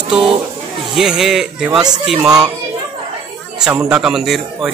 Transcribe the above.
तो ये है देवास की माँ चामुंडा का मंदिर और।